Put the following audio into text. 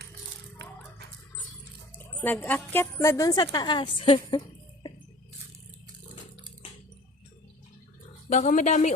Nag-akyat na dun sa taas. Baka madami.